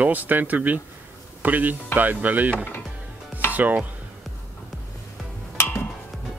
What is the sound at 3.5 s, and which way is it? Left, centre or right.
Chopping, right.